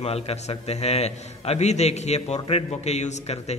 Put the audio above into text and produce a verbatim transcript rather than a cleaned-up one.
इस्तेमाल कर सकते हैं। अभी देखिए portrait bouquet use करते।